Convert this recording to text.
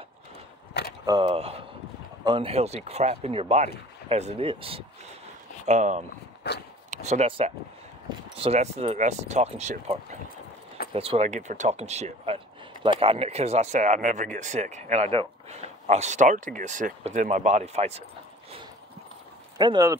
unhealthy crap in your body as it is. So that's that. So that's the talking shit part. That's what I get for talking shit. Because I said I never get sick, and I don't. I start to get sick, but then my body fights it. And the other